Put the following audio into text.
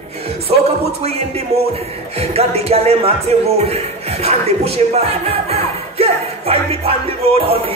Soca put we in the mood. Got the gal them acting rude. And they pushing back. Yeah, find me on the road on the.